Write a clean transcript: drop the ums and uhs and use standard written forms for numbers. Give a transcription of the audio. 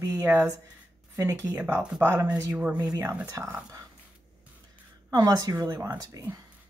Be as finicky about the bottom as you were maybe on the top, unless you really want to be.